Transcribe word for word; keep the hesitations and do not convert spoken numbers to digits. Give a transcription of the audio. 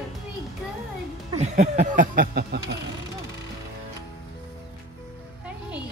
Very good. Hey.